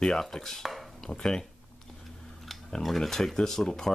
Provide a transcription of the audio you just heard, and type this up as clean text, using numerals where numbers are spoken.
the optics. Okay, and we're going to take this little part.